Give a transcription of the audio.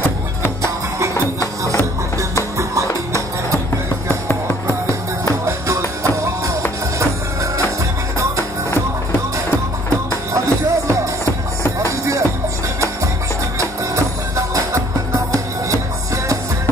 Hatice abla. Hatice.